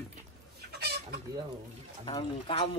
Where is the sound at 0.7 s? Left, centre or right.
Right.